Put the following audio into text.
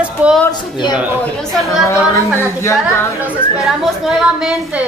Por su tiempo. Y un saludo a toda la fanaticada y los esperamos nuevamente.